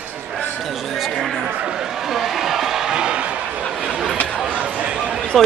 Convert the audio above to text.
Tells you what's going on. So.